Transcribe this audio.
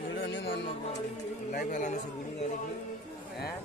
Video ନି ମାନ, live ହେଲାନ ସେ ଗୁଡୁ ଗାଡ଼ି। ହେଁ?